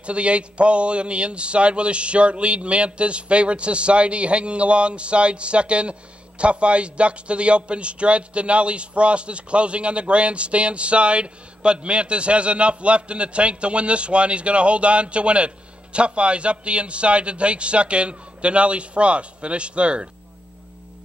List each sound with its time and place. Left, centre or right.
0.0 s a man's voice: right